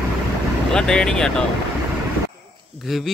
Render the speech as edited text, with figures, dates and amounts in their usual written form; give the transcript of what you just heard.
നല്ല ടേണിങ് കേട്ടോ. ഗവി.